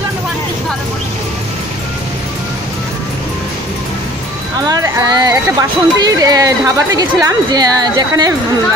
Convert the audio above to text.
আমার একটা বাসন্তী ঢাবাতে গেছিলাম, যেখানে।